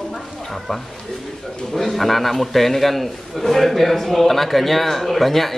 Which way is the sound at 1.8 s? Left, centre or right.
Centre.